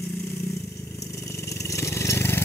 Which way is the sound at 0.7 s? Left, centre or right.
Left.